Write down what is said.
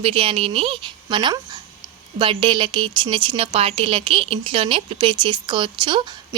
బిర్యానీని మనం బర్త్డేలకి, చిన్న చిన్న పార్టీలకి ఇంట్లోనే ప్రిపేర్ చేసుకోవచ్చు.